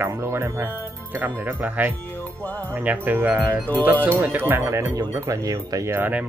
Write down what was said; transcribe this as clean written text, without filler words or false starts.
Rộng luôn anh em ha. Chất âm thì rất là hay. Nhạc từ YouTube xuống là chức năng để anh em dùng rất là nhiều. Tại giờ anh em.